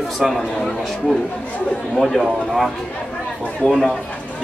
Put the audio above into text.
Sana na niwashukuru Umoja wa Wanawake kwa kuona.